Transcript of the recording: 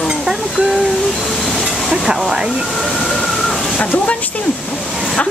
タムくん、かわいい。あ、動画にしてるの？